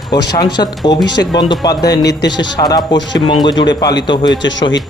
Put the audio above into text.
ও সাংসদ অভিষেক বন্দ্যোপাধ্যায়ের নির্দেশে সারা পশ্চিমবঙ্গ জুড়ে পালিত হয়েছে শহীদ।